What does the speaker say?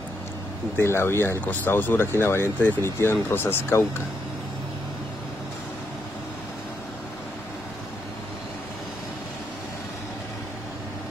De la vía, el costado sur, aquí en la variante definitiva en Rosas, Cauca.